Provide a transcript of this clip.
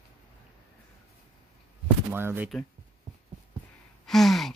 While later.